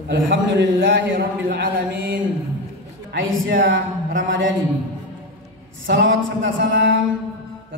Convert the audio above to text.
Alhamdulillahi rabbil alamin. Aisyah Ramadhani. Salawat serta salam.